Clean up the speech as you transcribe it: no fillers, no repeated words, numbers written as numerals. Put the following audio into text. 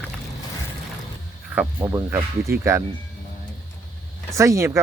ครับ มาเบิ่งครับ วิธีการใส่หีบครับ